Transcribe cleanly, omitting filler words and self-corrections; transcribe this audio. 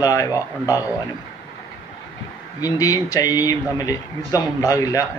മുതലായവ ഉണ്ടാകുവാനും ഇന്ത്യയും ചൈനയും തമ്മിൽ യുദ്ധമുണ്ടാകില്ല.